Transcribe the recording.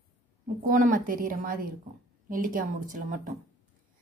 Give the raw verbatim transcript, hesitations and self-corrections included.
முக்கோணமாக தெரிகிற மாதிரி இருக்கும் நெல்லிக்காய் முடிச்சில் மட்டும்.